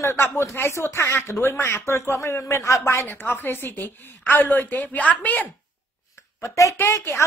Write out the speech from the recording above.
នៅ14ថ្ងៃសួរថាអាកដួយមកអាត្រុយគាត់មានឲ្យបាយអ្នកទាំងអស់គ្នាស៊ីទេឲ្យលុយទេវាអត់មានប្រទេសគេគេ។